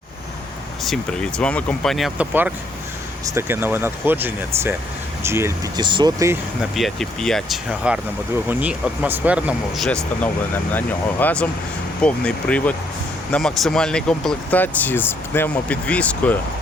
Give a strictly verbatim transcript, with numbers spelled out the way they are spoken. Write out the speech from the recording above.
Всім привіт! З вами компанія «Автопарк». Ось таке нове надходження. Це G L п'ятсот на п'ять і п'ять гарному двигуні, атмосферному, вже встановленим на нього газом, повний привод на максимальній комплектації з пневмопідвіскою.